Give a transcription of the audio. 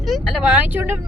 അല്ല, വാങ്ങിച്ചോണ്ട്.